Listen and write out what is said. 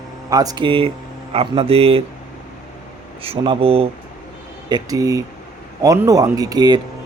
আজকে আপনাদের শোনাবো একটি অন্য আঙ্গিকের।